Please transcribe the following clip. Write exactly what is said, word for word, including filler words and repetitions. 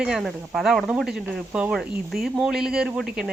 ഞാൻ എടുക്കും. അപ്പോൾ അത് അവിടെ നിന്ന് പൊട്ടിച്ചിട്ടുണ്ട്. ഇപ്പോൾ ഇത് മുകളിൽ കയറി പൊട്ടിക്കണ്ടേ.